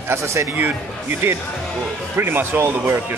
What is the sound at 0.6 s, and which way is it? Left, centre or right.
Speech, right.